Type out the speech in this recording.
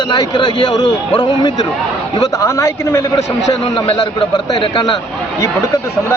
ನಾಯಕರಾಗಿ ಅವರು ಹೊರಹೊಮ್ಮಿದ್ರು. ಇವತ್ತು ಆ ನಾಯಕನ ಮೇಲೆ ಕೂಡ ಸಂಶಯ ನಮ್ಮೆಲ್ಲರೂ ಕೂಡ ಬರ್ತಾ ಇದೆ. ಕಾರಣ ಈ ಬುಡಕಟ್ಟು ಸಮುದಾಯ.